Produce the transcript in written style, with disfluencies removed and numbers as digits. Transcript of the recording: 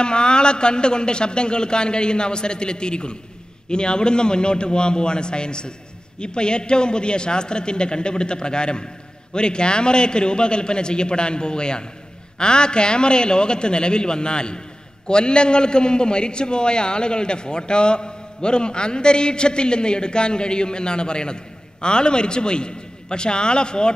ആളെ കണ്ടുകൊണ്ട് ശബ്ദം കേൾക്കാൻ കഴിയുന്ന അവസരത്തിലെത്തിയിരിക്കുന്നു. ഇനി അവിടുന്ന് മുന്നോട്ട് പോകാൻ പോവാണ് സയൻസ്. ഇപ്പൊ ഏറ്റവും പുതിയ ശാസ്ത്രത്തിന്റെ കണ്ടുപിടുത്ത പ്രകാരം ഒരു ക്യാമറയ്ക്ക് രൂപകൽപ്പന ചെയ്യപ്പെടാൻ പോവുകയാണ്. ആ ക്യാമറയെ ലോകത്ത് നിലവിൽ വന്നാൽ കൊല്ലങ്ങൾക്ക് മുമ്പ് മരിച്ചുപോയ ആളുകളുടെ ഫോട്ടോ വെറും അന്തരീക്ഷത്തിൽ നിന്ന് എടുക്കാൻ കഴിയും എന്നാണ് പറയണത്. ആള് മരിച്ചുപോയി, പക്ഷെ ആളെ ഫോട്ടോ